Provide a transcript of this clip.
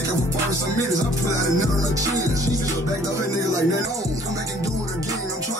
For 40 some minutes, I pull out another on her chin. She just back the her nigga like nothing on. Come back and do it again. I'm trying.